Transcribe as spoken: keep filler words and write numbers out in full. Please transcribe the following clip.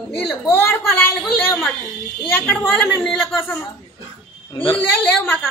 నీళ్ళు బోర్ కొలాయిలు కూడా లేవు మాకు. ఎక్కడ పోలే మేము నీళ్ళ కోసం, నీళ్ళే లేవు మాకు.